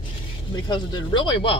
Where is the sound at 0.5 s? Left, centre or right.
Centre.